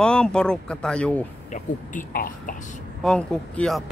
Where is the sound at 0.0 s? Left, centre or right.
Centre.